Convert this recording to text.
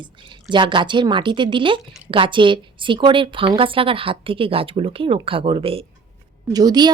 যা গাছের মাটিতে দিলে গাছের শিকড়ের ফাঙ্গাস লাগার হাত থেকে গাছগুলোকে রক্ষা করবে। যদি।